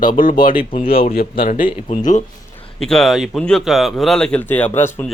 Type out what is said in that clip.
Double body పుంజు ఒకటి చెప్తున్నారండి ఈ పుంజు. ఇక ఈ పుంజు యొక్క వివరాలకు వెళ్తే అబ్రాస్ పుంజు.